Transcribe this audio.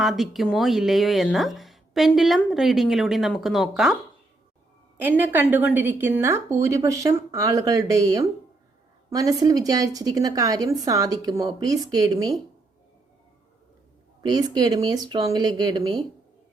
സാധിക്കുമോ ഇല്ലയോ എന്ന് പെൻഡുലം റീഡിങ്ങിലൂടെ നമുക്ക് നോക്കാം. എന്നെ കണ്ടുകൊണ്ടിരിക്കുന്ന ഭൂരിപക്ഷം ആളുകളുടെയും മനസ്സിൽ വിചാരിച്ചിരിക്കുന്ന കാര്യം സാധിക്കുമോ? Please guide me, please guide me, strongly guide me.